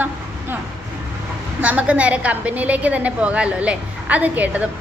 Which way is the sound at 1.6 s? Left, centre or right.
Centre.